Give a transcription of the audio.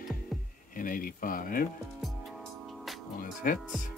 In 85 on his hits.